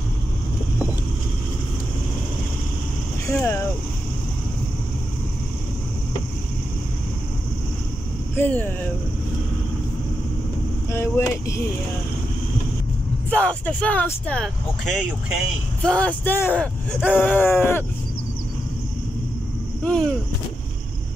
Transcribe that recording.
Hello. Hello. I wait here. Faster, faster! Okay, okay. Faster!